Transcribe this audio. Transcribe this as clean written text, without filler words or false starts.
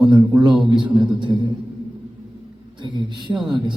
오늘 올라오기 전에도 되게 되게 희한하게.